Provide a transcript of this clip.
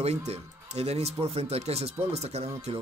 20. El Denizlispor frente al Kayserispor, lo destacarán que lo